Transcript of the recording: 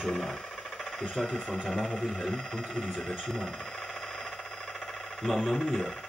Journal. Gestaltet von Tamara Wilhelm und Elisabeth Schimana. Mamma Mia!